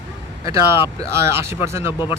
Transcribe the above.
এটা 80% 90%